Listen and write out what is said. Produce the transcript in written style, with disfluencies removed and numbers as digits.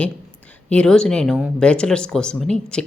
ఈరోజు నేను బ్యాచిలర్స్ కోసమని.